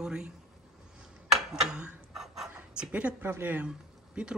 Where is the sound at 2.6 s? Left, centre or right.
Centre.